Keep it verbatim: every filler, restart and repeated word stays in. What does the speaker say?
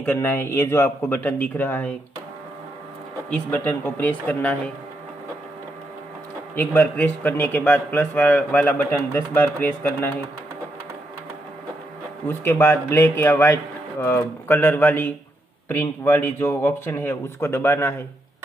करना है। ये जो आपको बटन दिख रहा है, इस बटन को प्रेस करना है। एक बार प्रेस करने के बाद प्लस वाला बटन दस बार प्रेस करना है। उसके बाद ब्लैक या वाइट कलर वाली प्रिंट वाली जो ऑप्शन है उसको दबाना है।